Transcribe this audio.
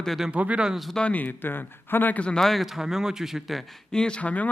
되든 법이라는 수단이 있든 하나님께서 나에게 사명을 주실 때 이 사명을